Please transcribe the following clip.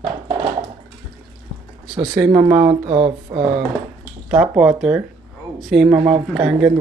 So same amount of tap water, same amount of Kangen.